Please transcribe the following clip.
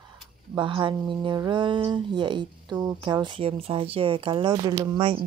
Bahan mineral iaitu kalsium saja. Kalau dolomite.